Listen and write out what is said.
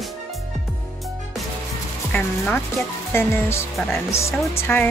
I'm not yet finished, but I'm so tired.